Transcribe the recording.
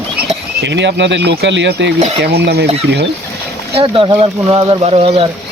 এমনি আপনাদের লোকাল ইয়াতে এগুলো কেমন দামে বিক্রি হয়? 10,000, 15,000, 12,000।